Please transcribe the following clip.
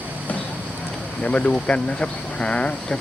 เดี๋ยวมาดูกันนะครับ หากา